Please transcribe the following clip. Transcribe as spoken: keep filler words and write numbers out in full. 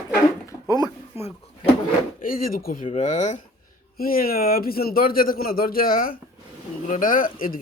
ও মা মা বাবা, এই যে দুঃখ ফেবা, পিছন দরজা দেখো না, দরজা গুলোটা এদিকে।